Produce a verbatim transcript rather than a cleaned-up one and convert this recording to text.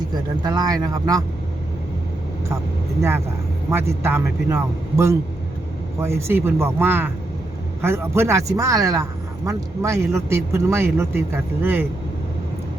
เกิดอันตรายนะครับเนาะ ครับเป็นยากอะมาติดตามให้พี่น้องเบิ้ง พอ FC เพิ่นบอกมา เขาเพิ่นอาจสิมาเลยล่ะ มันมาเห็นรถติดเพิ่นมาเห็นรถติดกันเลย